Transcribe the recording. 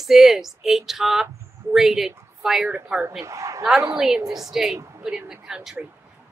This is a top-rated fire department, not only in the state, but in the country.